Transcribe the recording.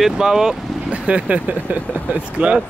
Geht, Babo? Ist klar.